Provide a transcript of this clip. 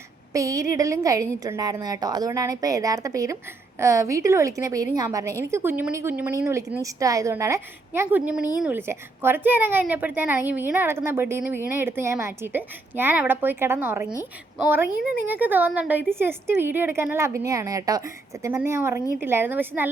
പേരിടലും കഴിഞ്ഞിട്ടുണ്ടായിരുന്നു കേട്ടോ. അതുകൊണ്ടാണ് ഇപ്പോൾ യഥാർത്ഥ പേരും വീട്ടിൽ വിളിക്കുന്ന പേരും ഞാൻ പറഞ്ഞത്. എനിക്ക് കുഞ്ഞുമണി കുഞ്ഞുമണി എന്ന് വിളിക്കുന്നത് ഇഷ്ടമായതുകൊണ്ടാണ് ഞാൻ കുഞ്ഞുമണി എന്ന് വിളിച്ചത്. കുറച്ച് നേരം കഴിഞ്ഞപ്പോഴത്തേനാണെങ്കിൽ വീണ കിടക്കുന്ന ബെഡിൽ നിന്ന് വീണ എടുത്ത് ഞാൻ മാറ്റിയിട്ട് ഞാൻ അവിടെ പോയി കിടന്നുറങ്ങി. ഉറങ്ങിയെന്ന് നിങ്ങൾക്ക് തോന്നുന്നുണ്ടോ? ഇത് ജസ്റ്റ് വീഡിയോ എടുക്കാനുള്ള അഭിനയമാണ് കേട്ടോ. സത്യം പറഞ്ഞാൽ ഞാൻ ഉറങ്ങിയിട്ടില്ലായിരുന്നു. പക്ഷെ നല്ല